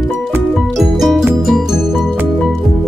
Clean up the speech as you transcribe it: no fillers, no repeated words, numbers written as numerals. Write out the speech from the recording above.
(no speech)